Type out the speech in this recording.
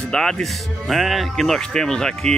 Cidades, né, que nós temos aqui.